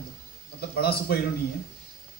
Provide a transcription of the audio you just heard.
मतलब बड़ा super hero नहीं है।